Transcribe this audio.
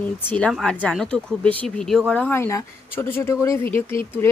নিচ্ছিলাম। আর জানো তো খুব বেশি ভিডিও করা হয় না, ছোট ছোট করে ভিডিও ক্লিপ তুলে।